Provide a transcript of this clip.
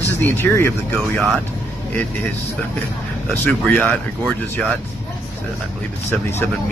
This is the interior of the GoYacht. It is a super yacht, a gorgeous yacht. I believe it's 77